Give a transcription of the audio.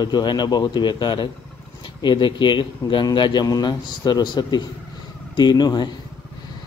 जो है ना बहुत बेकार है। ये देखिए गंगा जमुना सरस्वती तीनों है।